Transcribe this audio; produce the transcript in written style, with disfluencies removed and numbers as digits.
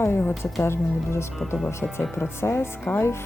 Його. Це теж мені дуже сподобався цей процес, кайф.